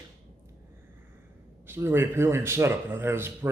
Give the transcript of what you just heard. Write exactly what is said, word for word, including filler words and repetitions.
It's a really appealing setup, and it has